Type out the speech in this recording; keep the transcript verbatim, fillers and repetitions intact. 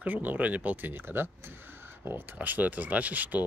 Скажу, но в районе полтинника, да? Вот. А что это значит? Что